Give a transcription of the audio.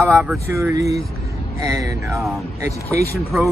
Opportunities and education programs.